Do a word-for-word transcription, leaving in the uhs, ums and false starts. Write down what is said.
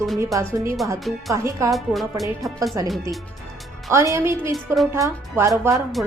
दोन्ही बाजूंनी वाहतूक काही काळ पूर्णपणे ठप्प झाली होती. अनियमित वीज पुरवठा वारंवार होणार.